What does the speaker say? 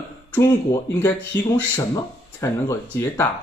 中国应该提供什么才能够结大？